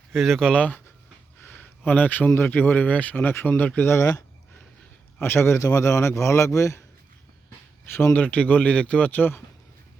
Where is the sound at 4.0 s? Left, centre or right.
Left.